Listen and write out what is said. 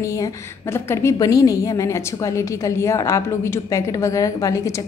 नहीं है, मतलब कभी बनी नहीं है। मैंने अच्छी क्वालिटी का लिया। और आप लोग भी जो पैकेट वगैरह वाले के चक्कर।